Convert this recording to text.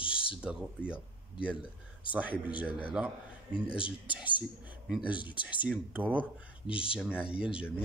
تجسد الرؤية ديال صاحب الجلالة من أجل تحسين الظروف الاجتماعية لجميع.